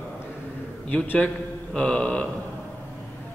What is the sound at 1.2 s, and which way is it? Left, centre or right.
Speech, centre.